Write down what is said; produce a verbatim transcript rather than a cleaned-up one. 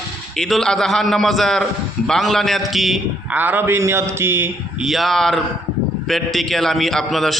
ঈদুল আজহার নামাজের বাংলা নিয়ত কি, আরবি নিয়ত কি, ইয়ার প্র্যাকটিক্যাল আমি আপনাদের।